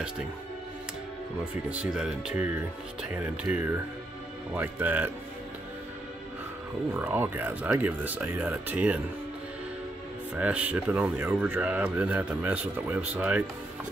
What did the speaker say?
I don't know if you can see that interior, it's tan interior. I like that. Overall, guys, I give this 8 out of 10. Fast shipping on the Overdrive. I didn't have to mess with the website.